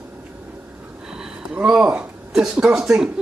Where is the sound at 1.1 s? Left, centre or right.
Centre.